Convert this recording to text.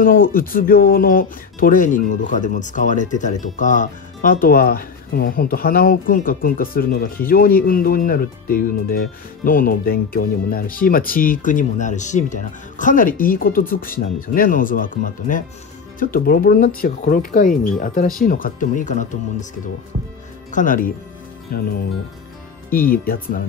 のうつ病のトレーニングとかでも使われてたりとか、あとはこの本当鼻をクンカクンカするのが非常に運動になるっていうので、脳の勉強にもなるし、知育にもなるしみたいな、かなりいいこと尽くしなんですよね、ノーズワークマットね。ちょっとボロボロになってきたから、これを機会に新しいの買ってもいいかなと思うんですけど、かなりいいやつなの。